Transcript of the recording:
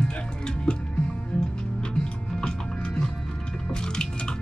Definitely.